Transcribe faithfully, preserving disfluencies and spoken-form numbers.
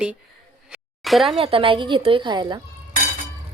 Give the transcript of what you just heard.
तर आम्ही आता मॅगी घेतोय खायला.